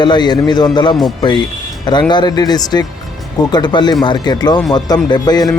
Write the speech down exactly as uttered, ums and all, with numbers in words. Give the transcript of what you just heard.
వేల ఎనిమిది వందల ముప్పై. రంగారెడ్డి డిస్టిక్ కూకట్పల్లి మార్కెట్లో మొత్తం డెబ్బై ఎనిమిది.